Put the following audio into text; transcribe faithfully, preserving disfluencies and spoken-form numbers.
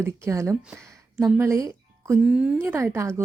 ഒതുക്കിയാലും നമ്മൾ കുഞ്ഞിതായിട്ട് ആഘോ.